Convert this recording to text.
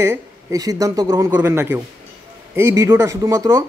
এই সিদ্ধান্ত গ্রহণ করবেন না কেউ। এই ভিডিওটা শুধুমাত্র।